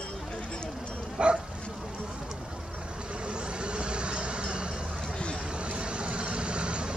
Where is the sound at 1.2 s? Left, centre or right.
Right.